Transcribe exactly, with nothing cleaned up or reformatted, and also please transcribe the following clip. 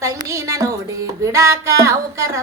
ತಂಗಿನ ನೋಡಿ ಬಿಡಾಕ ಅವಕರ.